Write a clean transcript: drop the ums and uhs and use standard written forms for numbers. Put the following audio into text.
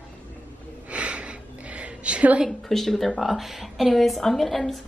She like pushed it with her paw. Anyways, I'm gonna end this.